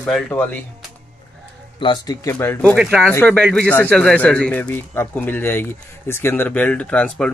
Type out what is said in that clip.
Belt वाली, plastic के belt. Okay, transfer belt भी जैसे चल रहा है सर जी, में भी आपको मिल जाएगी। इसके अंदर बेल्ट ट्रांसफर।